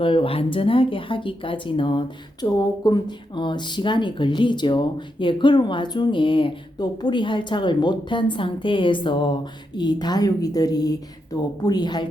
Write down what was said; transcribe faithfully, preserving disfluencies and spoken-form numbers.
완전하게 하기까지는 조금 어, 시간이 걸리죠. 예, 그런 와중에 또 뿌리 활착을 못한 상태에서 이 다육이들이 또 뿌리 활